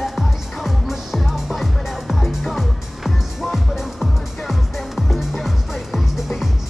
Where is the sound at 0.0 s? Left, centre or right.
Centre.